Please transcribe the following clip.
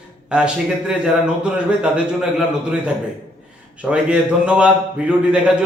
সেক্ষেত্রে যারা নতুন আসবে তাদের জন্য এগুলো নতুনই থাকবে। সবাইকে ধন্যবাদ ভিডিওটি দেখার জন্য।